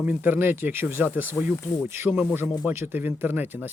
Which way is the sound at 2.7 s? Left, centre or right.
Right.